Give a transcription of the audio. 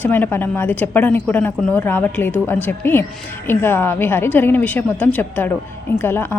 పనమ్మా, అది చెప్పడానికి కూడా నాకు నోరు రావట్లేదు అని చెప్పి ఇంకా విహారీ జరిగిన విషయం మొత్తం చెప్తాడు. ఇంకా అలా.